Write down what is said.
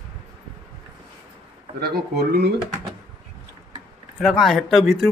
ଏଟା କ'ଣ ଖୋଲିଲୁନୁ ବେ? ଏଟା କ'ଣ ହେଟା ଭିତରୁ।